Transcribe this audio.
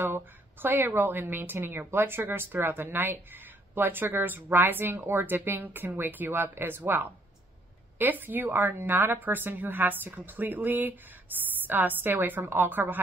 Play a role in maintaining your blood sugars throughout the night. Blood sugars rising or dipping can wake you up as well. If you are not a person who has to completely stay away from all carbohydrates,